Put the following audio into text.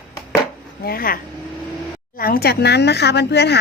เนี่ยค่ะ หลังจากนั้นนะคะเพื่อนๆหา